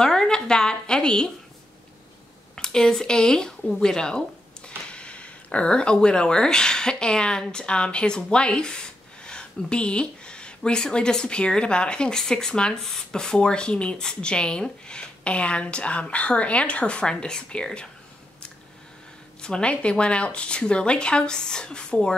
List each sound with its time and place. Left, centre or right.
0.0 s a sound: centre
2.5 s speech: centre
19.4 s speech: centre